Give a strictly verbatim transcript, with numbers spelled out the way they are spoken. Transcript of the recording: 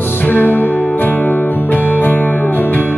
Still.